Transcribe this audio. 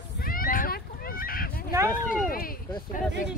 No.